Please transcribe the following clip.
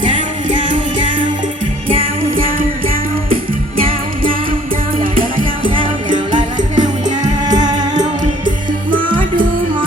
ยาวยาวยาวยาวยาวยาวยาวยาวยาวยาวยาวยาวยาวยาวยาวยาวหมอดูหมอ